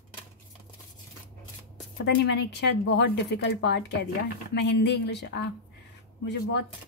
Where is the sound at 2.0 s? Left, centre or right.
Left.